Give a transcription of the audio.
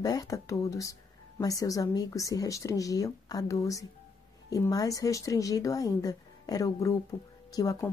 Aberta a todos, mas seus amigos se restringiam a 12. E mais restringido ainda era o grupo que o acompanhava.